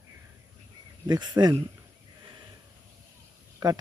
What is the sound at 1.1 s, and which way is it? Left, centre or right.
Speech, right.